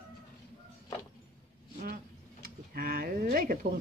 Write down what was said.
ห่าเอ้ย กระทง